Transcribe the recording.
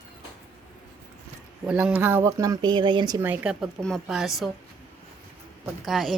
Walang hawak ng pera yan si Maika pag pumapasok. Pagkain.